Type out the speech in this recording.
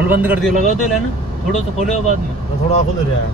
बंद कर दिया, लगा दो लेना थोड़ा तो खोले बाद में। तो थोड़ा खुल रहा है।